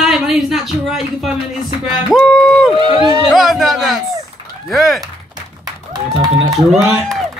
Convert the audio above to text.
Hi, my name is Natural Right. You can find me on Instagram. Woo! Hope you enjoy the rest of your night. Nats. Yeah. One time for Natural Right.